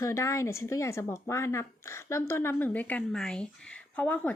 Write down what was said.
ธอได้เนี่ยฉันก็อยากจะบอกว่าเริ่มต้นนับหนึ่งด้วยกันไหม เพราะว่าหัว